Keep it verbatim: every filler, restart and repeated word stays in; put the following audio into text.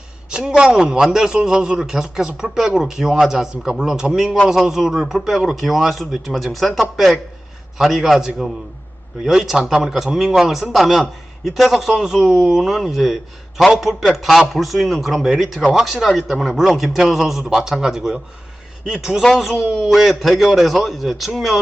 신광훈, 완델손 선수를 계속해서 풀백으로 기용하지 않습니까? 물론 전민광 선수를 풀백으로 기용할 수도 있지만 지금 센터백 자리가 지금 여의치 않다 보니까 전민광을 쓴다면 이태석 선수는 이제 좌우 풀백 다 볼 수 있는 그런 메리트가 확실하기 때문에, 물론 김태훈 선수도 마찬가지고요. 이 두 선수의 대결에서 이제 측면